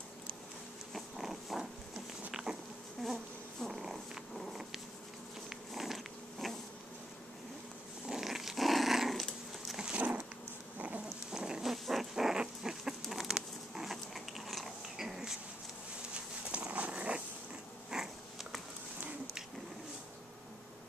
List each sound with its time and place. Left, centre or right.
0.9 s insect: centre
3.6 s purr: centre
5.7 s insect: centre
8.1 s dog: centre
9.9 s a sound: right
11.3 s rodents: centre
13.0 s cat: centre
16.5 s dog: right
17.9 s a sound: centre